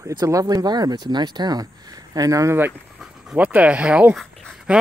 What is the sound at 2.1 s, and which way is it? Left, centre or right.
Speech, right.